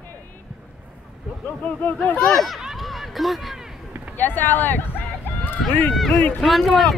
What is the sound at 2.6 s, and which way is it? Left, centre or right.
Run, centre.